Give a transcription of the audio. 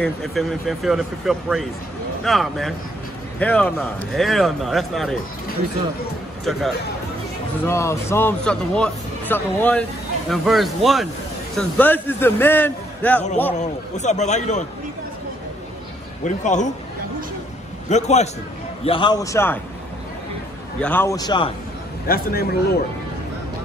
And feel praise. Nah, man. Hell nah. Hell nah. That's not it. Check out. This is Psalm chapter 1 and verse 1. It says, blessed is the man that Hold on. What's up, brother? How you doing? What do you call who? Good question. Yahweh Shai. Yahweh Shai. That's the name of the Lord.